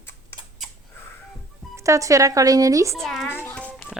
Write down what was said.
Kto otwiera kolejny list? Ja.